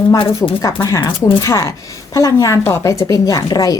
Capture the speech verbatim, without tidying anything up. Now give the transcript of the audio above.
มรสุมกลับมาหาคุณค่ะ พลังงานต่อไปจะเป็นอย่างไร